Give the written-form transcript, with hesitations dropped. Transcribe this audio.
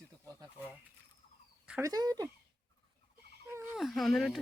খাবি তো এটা? আমাদের একটু।